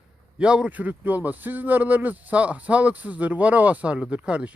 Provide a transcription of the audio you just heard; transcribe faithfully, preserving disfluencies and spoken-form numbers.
Yavru çürüklüğü olmaz. Sizin arılarınız sa- sağlıksızdır, varroa hasarlıdır kardeşim.